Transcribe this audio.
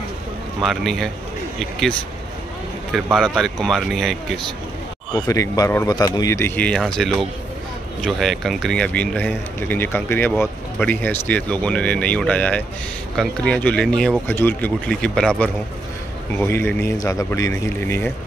मारनी है 21, फिर 12 तारीख को मारनी है 21। को फिर एक बार और बता दूं, ये देखिए यहाँ से लोग जो है कंकरियाँ बीन रहे हैं, लेकिन ये कंकरियाँ बहुत बड़ी हैं इसलिए लोगों ने नहीं उठाया है। कंकरियाँ जो लेनी है वो खजूर की गुठली के बराबर हों वही लेनी है, ज़्यादा बड़ी नहीं लेनी है।